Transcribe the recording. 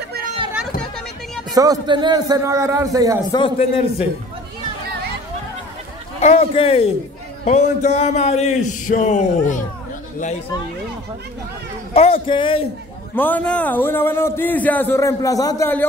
Sostenerse, no agarrarse, hija, sostenerse. Ok, punto amarillo. La hizo bien. Ok, Mona, una buena noticia, su reemplazante salió.